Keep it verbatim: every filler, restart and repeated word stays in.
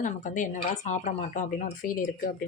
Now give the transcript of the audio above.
நமக்கு வந்து என்னடா சாப்பிட மாட்டோம் அப்படின்னு ஒரு ஃபீல் இருக்குது அப்படின்னு.